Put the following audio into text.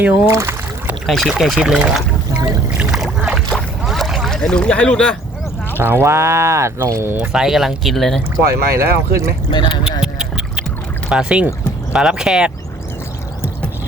อยู่ ใกล้ชิดใกล้ชิดเลย ไอ้หนุ่มอย่าให้หลุดนะ ถามว่าหนูไซส์กำลังกินเลยนะ ปล่อยใหม่แล้วเอาขึ้นไหม ไม่ได้ไม่ได้ไม่ได้ ปลาซิ่งปลารับแขก